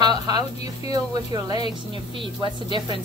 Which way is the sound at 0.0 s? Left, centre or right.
Centre.